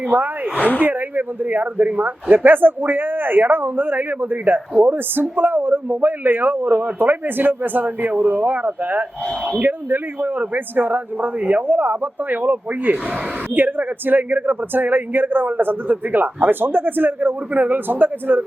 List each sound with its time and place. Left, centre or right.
0.1 s speech: right